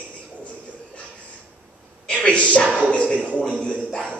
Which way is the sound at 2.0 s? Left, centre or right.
Centre.